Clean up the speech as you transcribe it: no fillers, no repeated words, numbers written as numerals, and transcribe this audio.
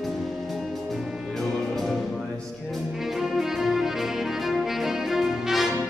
You're under my skin.